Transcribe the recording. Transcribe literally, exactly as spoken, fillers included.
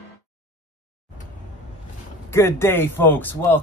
Good day, folks. Welcome.